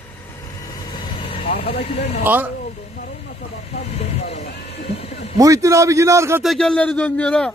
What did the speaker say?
Arkadakiler ne oldu? Onlar olmasa bakmaz gidelim araba. Muhittin abi yine arka tekerleri dönmüyor ha.